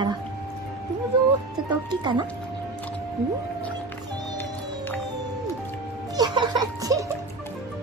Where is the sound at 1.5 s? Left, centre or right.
Centre.